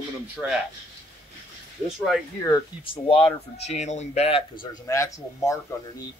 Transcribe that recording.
Aluminum track. This right here keeps the water from channeling back because there's an actual mark underneath.